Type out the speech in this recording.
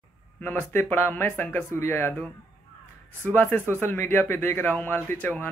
नमस्ते, प्रणाम। मैं शंकर सूर्या यादव। सुबह से सोशल मीडिया पे देख रहा हूँ मालती चौहान।